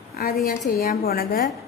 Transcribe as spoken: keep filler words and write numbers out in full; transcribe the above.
ആദ്യം ഞാൻ ചെയ്യാൻ പോണത്.